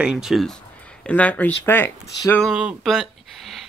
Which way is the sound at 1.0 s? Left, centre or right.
Left.